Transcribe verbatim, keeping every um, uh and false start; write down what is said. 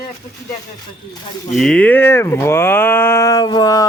এ বাবা।